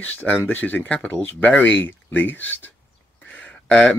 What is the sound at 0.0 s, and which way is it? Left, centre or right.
Speech, left.